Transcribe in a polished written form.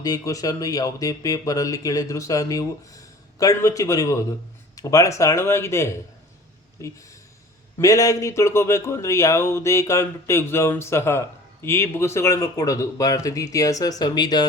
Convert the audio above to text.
ಯಾವುದೇ ಕ್ವಶನ್ನು ಯಾವುದೇ ಪೇಪರಲ್ಲಿ ಕೇಳಿದರೂ ಸಹ ನೀವು ಕಣ್ಮುಚ್ಚಿ ಬರಿಬಹುದು. ಭಾಳ ಸರಳವಾಗಿದೆ. ಮೇಲಾಗಿ ನೀವು ತಿಳ್ಕೊಬೇಕು ಅಂದರೆ ಯಾವುದೇ ಕಾಂಪಿಟೇಟಿವ್ ಎಕ್ಸಾಮ್ ಸಹ ಈ ಬುಕ್ಸ್ಗಳನ್ನು ಕೊಡೋದು. ಭಾರತದ ಇತಿಹಾಸ, ಸಂವಿಧಾನ.